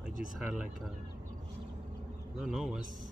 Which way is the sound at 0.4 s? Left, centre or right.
Centre.